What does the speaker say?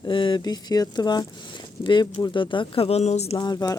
bir fiyatı var. Ve burada da kavanozlar var.